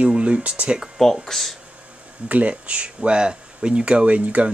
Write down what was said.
Loot tick box glitch where when you go in, you go in.